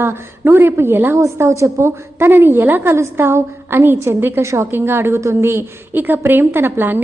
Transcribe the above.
నువ్వు రేపు ఎలా వస్తావు చెప్పు, తనని ఎలా కలుస్తావు అని చంద్రిక షాకింగ్గా అడుగుతుంది. ఇక ప్రేమ్ తన ప్లాన్ని